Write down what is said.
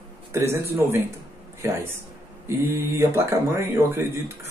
R$ 390. E a placa-mãe, eu acredito que